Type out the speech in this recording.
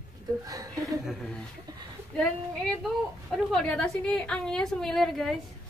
Gitu. Dan ini tuh, aduh, kalau di atas ini anginnya semilir guys.